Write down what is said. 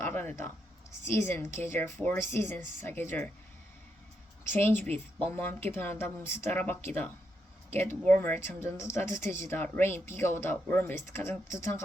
알아내다. Season 계절, four seasons 사계절. Change with 뭐뭐와 함께 변하다, 뭐뭇에 따라 바뀌다. Get warmer 점점 더 따뜻해지다. Rain 비가 오다. Warmest 가장 따뜻한.